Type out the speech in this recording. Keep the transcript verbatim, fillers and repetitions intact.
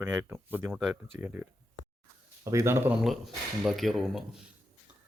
പണിയായിട്ടും ബുദ്ധിമുട്ടായിട്ടും ചെയ്യേണ്ടി വരും. അപ്പോൾ ഇതാണിപ്പോൾ നമ്മൾ ഉണ്ടാക്കിയ റൂം.